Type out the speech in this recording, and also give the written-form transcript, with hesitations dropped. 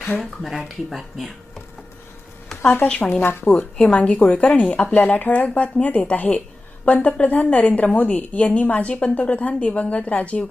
ठळक मराठी बातम्या. आकाशवाणी नागपूर, हेमांगी कुलकर्णी आपल्याला ठळक बातम्या देत आहे. पंतप्रधान नरेंद्र मोदी यांनी माजी पंतप्रधान दिवंगत राजीव.